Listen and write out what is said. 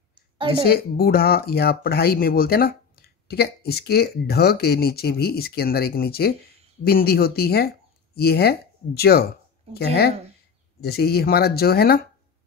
जैसे बूढ़ा या पढ़ाई में बोलते हैं ना, ठीक है। इसके ढ के नीचे भी, इसके अंदर एक नीचे बिंदी होती है, ये है ज। क्या है? जैसे ये हमारा ज है ना।